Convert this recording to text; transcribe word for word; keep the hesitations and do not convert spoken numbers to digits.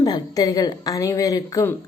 பக்தர்கள் அனைவருக்கும்.